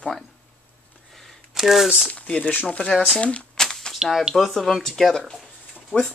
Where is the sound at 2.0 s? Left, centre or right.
Left.